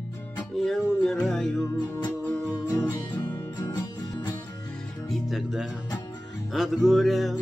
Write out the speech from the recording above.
Я умираю. И тогда от горя.